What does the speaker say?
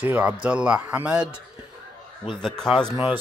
To Abdullah Hamad with the Cosmos.